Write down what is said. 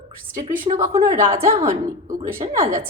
শ্রীকৃষ্ণ কখনো রাজা হননি, উগ্রসেন রাজা।